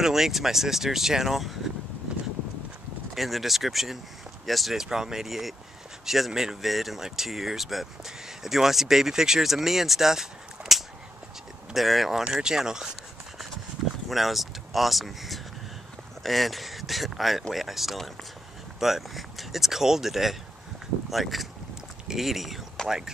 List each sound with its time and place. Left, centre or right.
0.0 s speech: centre
3.2 s speech: centre
12.3 s speech: centre
14.0 s speech: centre